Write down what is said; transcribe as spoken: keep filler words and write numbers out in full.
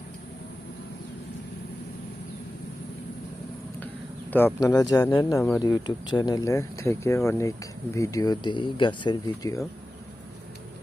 তো আপনারা জানেন আমার ইউটিউব চ্যানেলে থেকে অনেক ভিডিও দেই, গাছের ভিডিও।